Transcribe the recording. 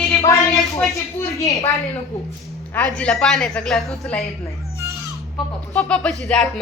पाण्याची पोरगी. पाणी नको आजीला, पाण्याचा ग्लास उचला येत नाही. पप्पा पशी जात.